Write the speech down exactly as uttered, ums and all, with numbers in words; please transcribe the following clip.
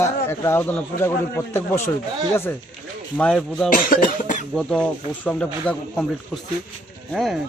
একটা আরাধনা পূজা করি প্রত্যেক বছরই, ঠিক আছে। মায়ের পূজা প্রত্যেক গত পরশু আমরা পূজা কমপ্লিট করছি, হ্যাঁ।